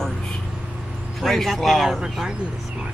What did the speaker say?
Fresh Got that out of her garden this morning.